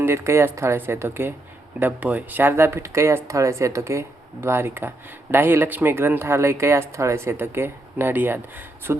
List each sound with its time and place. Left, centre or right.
0.0 s speech: right